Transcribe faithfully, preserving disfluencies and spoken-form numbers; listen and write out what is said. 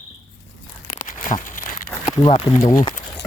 ครับ หรือว่าเป็นดง